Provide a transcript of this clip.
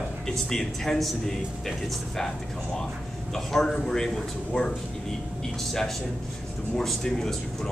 It's the intensity that gets the fat to come off. The harder we're able to work in each session, the more stimulus we put